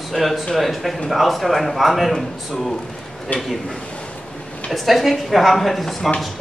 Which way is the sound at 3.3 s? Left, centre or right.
Left.